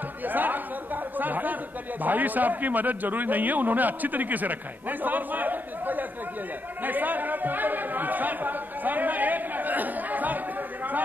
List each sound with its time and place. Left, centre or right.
0.2 s speech: right
6.8 s chatter: right